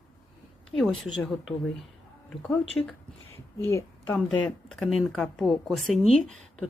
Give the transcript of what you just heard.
І ось уже готовий рукавчик. І там, де тканинка по косині, то